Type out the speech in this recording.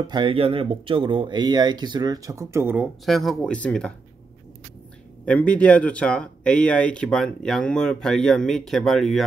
발견을 목적으로 AI 기술을 적극적으로 사용하고 있습니다. 엔비디아조차 AI 기반 약물 발견 및 개발을 위한